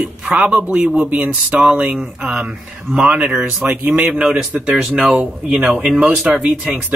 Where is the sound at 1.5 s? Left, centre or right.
Centre.